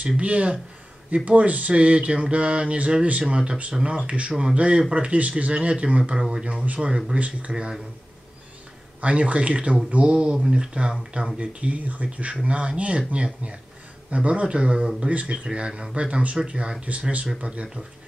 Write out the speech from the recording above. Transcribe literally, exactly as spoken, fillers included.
Себе и пользоваться этим, да, независимо от обстановки, шума. Да и практические занятия мы проводим в условиях, близких к реальным, а не в каких-то удобных там, там, где тихо, тишина. Нет, нет, нет. Наоборот, близких к реальным. В этом суть антистрессовой подготовки.